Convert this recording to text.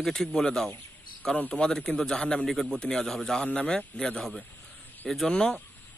ঠিক বলে দাও, কারণ তোমাদের কিন্তু জাহান্নামের নিকটবর্তী নেওয়া হবে, জাহান্নামে নেওয়া হবে। এর জন্য।